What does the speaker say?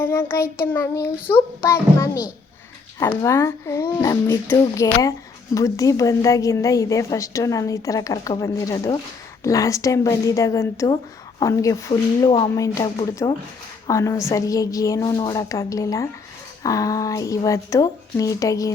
ಚೆನ್ನಾಗೈತೆ mummy, super mummy. ಅಲ್ವಾ? ನಮ್ಮ ಮಿತುಗೆ ಬುದ್ಧಿ ಬಂದಾಗಿಂದ ಇದೇ ಫಸ್ಟು ನಾನು ಈ ಥರ ಕರ್ಕೊಬಂದಿರೋದು. ಲಾಸ್ಟ್ ಟೈಮ್ ಬಂದಿದ್ದಾಗಂತೂ ಅವನಿಗೆ ಫುಲ್ಲು ವಾಮಿಟ್ ಆಗಿಬಿಡ್ತು. ಅವನು ಸರಿಯಾಗಿ ಏನೂ ನೋಡೋಕ್ಕಾಗಲಿಲ್ಲ. ಇವತ್ತು ನೀಟಾಗಿ.